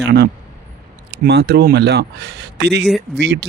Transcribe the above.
മാത്രവുമല്ല, തിരികെ വീട്ടിൽ.